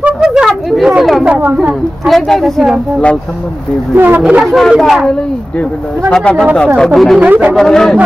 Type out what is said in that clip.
লাল সাদা।